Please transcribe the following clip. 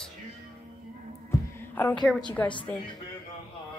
I don't care what you guys think.